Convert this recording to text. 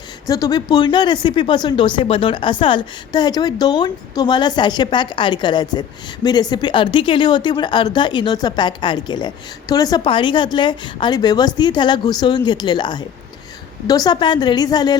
जर तुम्ही पूर्ण रेसिपीपासून डोसे बनवणार असाल तर ह्याच्यामध्ये 2 तुम्हाला sachet pack add करायचे आहेत. मी रेसिपी अर्धी केली होती पण अर्धा इनोचा पॅक ॲड केला आहे. थोडंसं पाणी घातलं आहे आणि व्यवस्थित ह्याला घुसळून घेतलेलं आहे. डोसा पॅन रेडी झालेला.